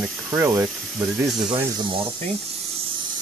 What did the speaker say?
Acrylic, but it is designed as a model paint.